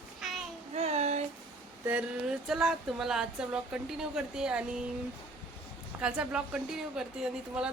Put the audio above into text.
हाय. तर चला, तुम्हाला आजचा ब्लॉग कंटिन्यू करते आणि कालचा ब्लॉग कंटिन्यू करते आणि तुम्हाला.